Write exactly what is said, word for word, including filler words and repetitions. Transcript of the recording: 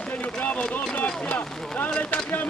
Brawo, dobra akcja! Dalej tak gramy!